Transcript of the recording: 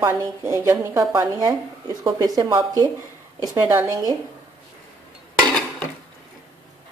पानी, यखनी का पानी है, इसको फिर से माप के इसमें डालेंगे।